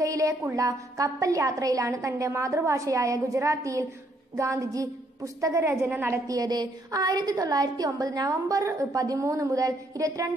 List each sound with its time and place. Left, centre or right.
0.0 s a sound: right
0.7 s a woman's voice: right
6.2 s a woman's voice: right